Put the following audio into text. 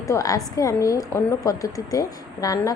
তো আজকে আমি অন্য পদ্ধতিতে রান্না।